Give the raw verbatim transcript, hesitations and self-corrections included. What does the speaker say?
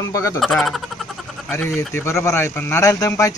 बघत होता. अरे ते बरोबर आहे, पण नडायला दम पाहिजे.